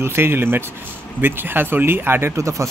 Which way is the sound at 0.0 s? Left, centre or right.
Right.